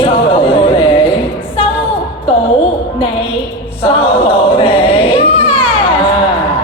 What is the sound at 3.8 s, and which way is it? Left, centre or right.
Choir, left.